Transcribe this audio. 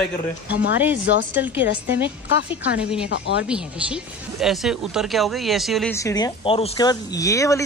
कर रहे हैं। हमारे हॉस्टल के रास्ते में काफी खाने पीने का और भी है फिशी। ऐसे उतर के आओगे, ये ऐसी वाली सीढ़ियाँ, और उसके बाद ये वाली।